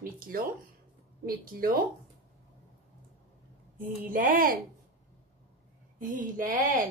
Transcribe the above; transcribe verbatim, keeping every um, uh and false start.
مثل مثل هلال هلال.